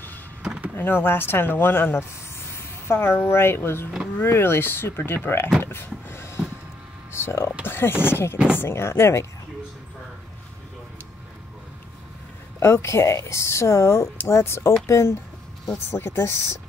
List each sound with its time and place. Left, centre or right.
0.7 s speech: left
5.6 s vehicle: left
7.1 s a sound: left
7.6 s speech: left
12.5 s speech: left